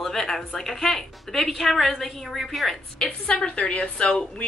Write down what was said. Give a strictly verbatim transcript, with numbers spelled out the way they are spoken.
Of it, and I was like, okay, the baby camera is making a reappearance. It's December thirtieth, so we